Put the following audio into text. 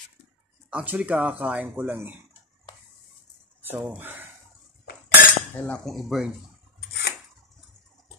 Actually, kakakain ko lang eh. So, kailangan kong i-burn.